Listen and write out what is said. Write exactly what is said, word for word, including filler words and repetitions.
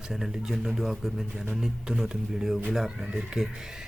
চ্যানেলের জন্য দোয়া করবেন যেন নিত্য নতুন ভিডিওগুলো আপনাদেরকে।